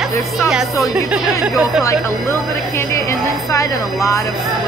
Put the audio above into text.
There's some, so you could go for like a little bit of candy in the inside and a lot of